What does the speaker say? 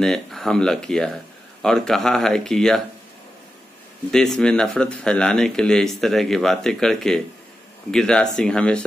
ने हमला किया है और कहा है कि यह देश में नफरत फैलाने के लिए इस तरह की बातें करके गिरिराज सिंह हमेशा।